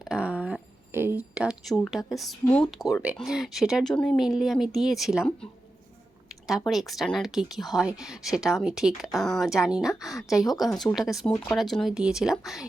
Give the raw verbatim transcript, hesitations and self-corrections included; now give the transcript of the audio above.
এইটা চুলটাকে স্মুথ করবে, সেটার জন্যই মেনলি আমি দিয়েছিলাম। তারপরে এক্সটার্নাল কী কী হয় সেটা আমি ঠিক জানি না। যাই হোক, চুলটাকে স্মুথ করার জন্যই দিয়েছিলাম।